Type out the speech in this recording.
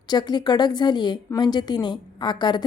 चकली कडक झाली आहे म्हणजे तिने आकार.